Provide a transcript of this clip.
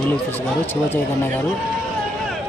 గారు, శివ చైతన్య గారు.